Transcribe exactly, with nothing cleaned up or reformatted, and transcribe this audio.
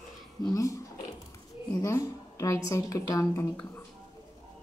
நீங்கள் இதை ரைட் சைடுக்கு டேர்ன் பண்ணிக்கோங்க.